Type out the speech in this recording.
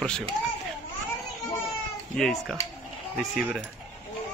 प्रक्षेपण करते हैं। ये इसका रिसीवर है।